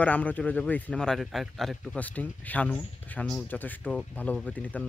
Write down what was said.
এবার আমরা চলে যাবো এই সিনেমার আরেকটু কাস্টিং, শানু। তো শানু যথেষ্ট ভালোভাবে তিনি তার